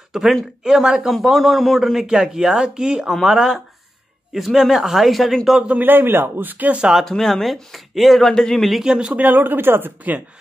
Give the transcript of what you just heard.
तो फ्रेंड ये हमारा compound wound motor ने क्या किया कि हमारा इसमें हमें high starting torque तो मिला ही मिला, उसके साथ में हमें ये एडवांटेज भी मिली कि हम इसको बिना लोड के भी चला सकते हैं।